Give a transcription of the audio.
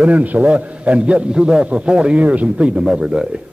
Peninsula and getting through there for 40 years and feeding them every day.